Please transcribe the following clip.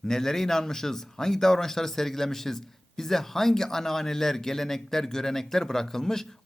Nelere inanmışız, hangi davranışları sergilemişiz, bize hangi ananeler, gelenekler, görenekler bırakılmış?